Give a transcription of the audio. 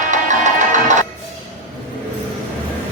(no speech)